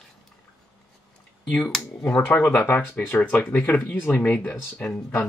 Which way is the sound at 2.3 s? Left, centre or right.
Centre.